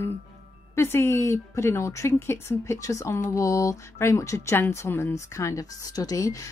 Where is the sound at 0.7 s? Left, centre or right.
Left.